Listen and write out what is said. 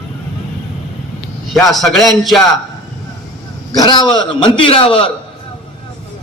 ह्या सगळ्यांच्या घरावर, मंदिरावर.